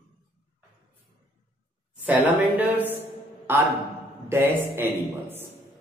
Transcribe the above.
Salamanders are dash animals.